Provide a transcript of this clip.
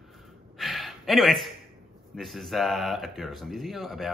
Anyways, this is a tourism video about